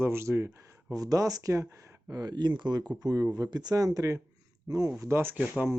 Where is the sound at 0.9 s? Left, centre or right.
Right.